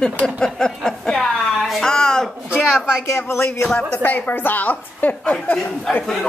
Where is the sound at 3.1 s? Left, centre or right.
Left.